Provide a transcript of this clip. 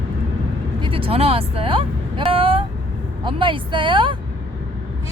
띠띠 전화 왔어요? 여보, 엄마 있어요?